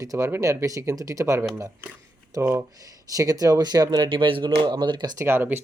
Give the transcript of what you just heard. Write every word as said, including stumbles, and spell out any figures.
দিতে পারবেন, এর বেশি কিন্তু দিতে পারবেন না। তো সেক্ষেত্রে অবশ্যই আপনারা ডিভাইসগুলো আমাদের কাছ থেকে আরও বেশি।